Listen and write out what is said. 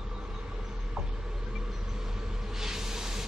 (no speech)